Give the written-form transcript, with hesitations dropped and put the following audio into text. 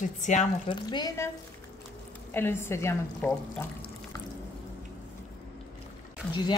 Strizziamo per bene e lo inseriamo in coppa. Giriamo.